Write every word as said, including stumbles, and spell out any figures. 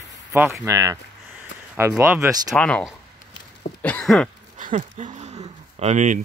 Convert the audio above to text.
Fuck, man. I love this tunnel. I mean,